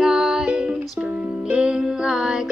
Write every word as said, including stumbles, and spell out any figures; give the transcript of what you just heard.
Eyes burning like.